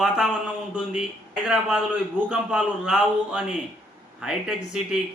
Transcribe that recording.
వాతావరణం ఉంటుంది, హైదరాబాద్లో ఈ భూకంపాలు రావు అని హైటెక్ సిటీ.